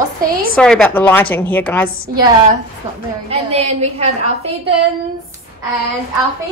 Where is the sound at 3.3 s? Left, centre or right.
Centre.